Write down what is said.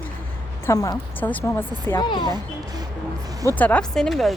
Tamam. Çalışma masası yap bir de. Bu taraf senin bölgen.